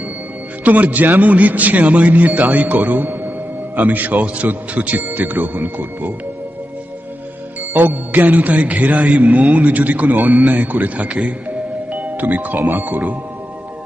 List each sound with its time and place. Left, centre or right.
0.7 s a man's voice: right
7.7 s a man's voice: right
11.9 s music: right
12.6 s speech: right